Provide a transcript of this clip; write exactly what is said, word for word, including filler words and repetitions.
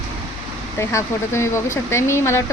तर हा फोटो तुम्ही बघू शकताय. मी मला वाटतं.